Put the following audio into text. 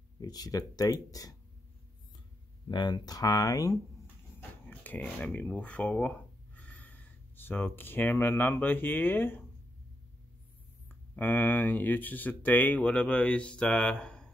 You see the date, then time. Okay, let me move forward. So camera number here, and you choose the date, whatever is the.